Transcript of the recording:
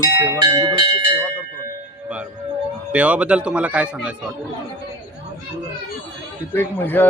सेवा, नंदीध्वजची सेवा करतो आम्ही. बरं बरं. देवाबद्दल तुम्हाला काय सांगायचं वाटतं? तिथे एक ह्या.